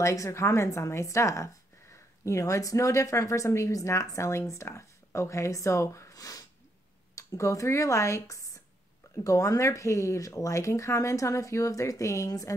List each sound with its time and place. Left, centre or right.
0.0 s a woman's voice: left